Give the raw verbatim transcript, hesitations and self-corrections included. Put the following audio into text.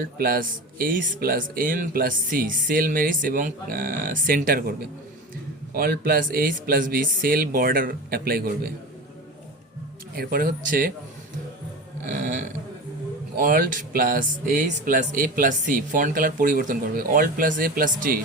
Plus H plus M plus C cell merge এবং centre করবে। Alt plus H plus B cell border apply করবে। এরপরে হচ্ছে Alt plus H plus A plus C font colour পরিবর্তন করবে। Alt plus A plus T.